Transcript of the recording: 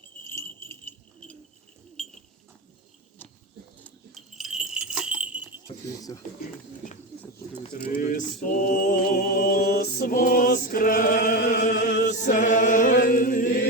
Христос воскресе!